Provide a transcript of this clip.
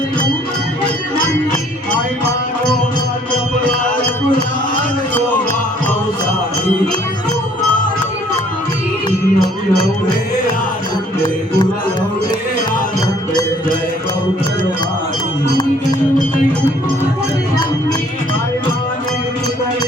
આઈ મારો લાલ ગુલાલ શોભા બહુ સારી. રે આનંદે ગુલાલ રે આનંદે જય બહુચર મારી. આઈ માની.